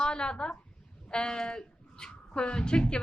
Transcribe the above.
Hala da Çekya.